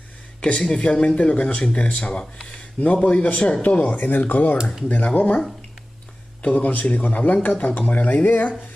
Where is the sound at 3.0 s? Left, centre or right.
Left.